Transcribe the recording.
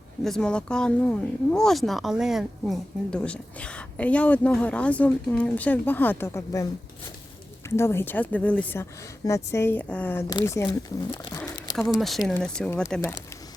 Без молока, ну, можна, але ні, не дуже. Я одного разу вже багато, как би, довгий час дивилися на цей, друзі, кавомашину на цю в АТБ.